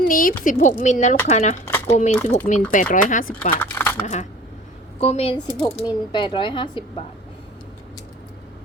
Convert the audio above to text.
นี้ 16 มิลนะลูกค้านะ โกเมน 16 มิล 850 บาทนะคะ โกเมน 16 มิล 850 บาท